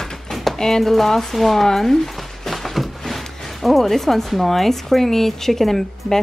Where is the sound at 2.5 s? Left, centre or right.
Centre.